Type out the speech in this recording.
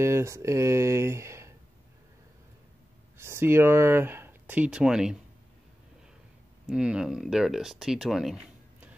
Is a CR T20. There it is, T20.